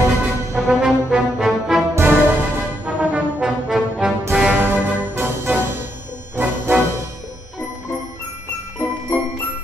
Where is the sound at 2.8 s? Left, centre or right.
Centre.